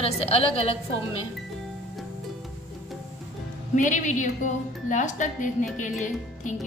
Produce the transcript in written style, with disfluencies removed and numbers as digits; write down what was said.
तरह से अलग अलग फॉर्म में। मेरी वीडियो को लास्ट तक देखने के लिए thank you.